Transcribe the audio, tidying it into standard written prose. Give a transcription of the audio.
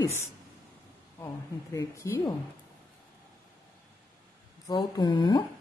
Isso. Ó, entrei aqui, ó. Volto uma.